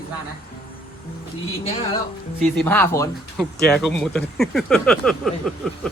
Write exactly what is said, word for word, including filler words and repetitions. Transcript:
ห้านะ สี่ห้าแล้ว สี่สิบห้าฝน แกก็หมูตอนนี้